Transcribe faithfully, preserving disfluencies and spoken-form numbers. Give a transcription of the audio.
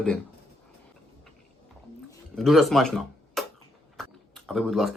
Один. Дуже смачно. А ви, будь ласка,